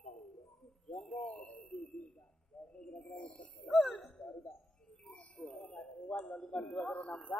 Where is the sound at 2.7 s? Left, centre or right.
Left.